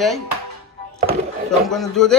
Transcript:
Okay, so I'm gonna do this.